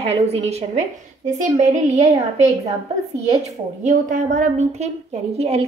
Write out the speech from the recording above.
Halogenation में। जैसे मैंने लिया यहाँ पे एग्जांपल CH4, ये होता है हमारा मीथेन यानी कि